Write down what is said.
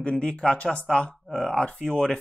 Gândi că aceasta ar fi o